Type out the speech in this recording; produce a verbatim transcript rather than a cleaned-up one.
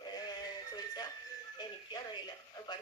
ചോദിച്ചാൽ എനിക്കറിയില്ല.